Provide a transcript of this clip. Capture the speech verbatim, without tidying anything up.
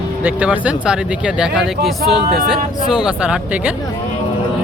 দেখতে পাচ্ছেন চারিদিকে দেখা দেখি চলতেছে চৌগাছার হাট থেকে।